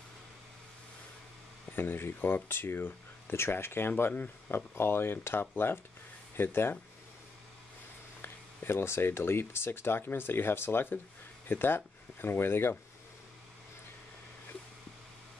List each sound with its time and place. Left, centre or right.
1.7 s speech: left
8.2 s speech: left